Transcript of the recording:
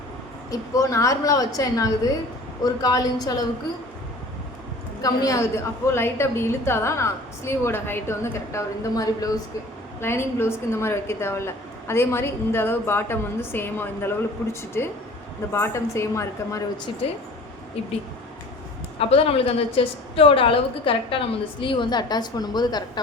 இப்போது நார்மலாக வச்சா என்ன ஆகுது, ஒரு 1/4 இன்ச் அளவுக்கு கம்மியாகுது. அப்போது லைட்டாக அப்படி இழுத்தாதான் நான் ஸ்லீவோட ஹைட்டு வந்து கரெக்டாக வரும். இந்த மாதிரி ப்ளவுஸ்க்கு, லைனிங் ப்ளவுஸ்க்கு இந்த மாதிரி வைக்க தேவையில்ல. அதே மாதிரி இந்த அளவு பாட்டம் வந்து சேமாக இந்த அளவில் பிடிச்சிட்டு இந்த பாட்டம் சேமாக இருக்க மாதிரி வச்சுட்டு இப்படி, அப்போ தான் நம்மளுக்கு அந்த செஸ்ட்டோட அளவுக்கு கரெக்டாக நம்ம அந்த ஸ்லீவ் வந்து அட்டாச் பண்ணும்போது கரெக்டாக.